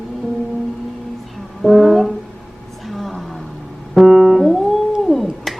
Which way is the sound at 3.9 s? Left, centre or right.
Centre.